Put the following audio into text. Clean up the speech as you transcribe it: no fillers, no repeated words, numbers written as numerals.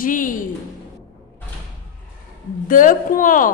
D com O.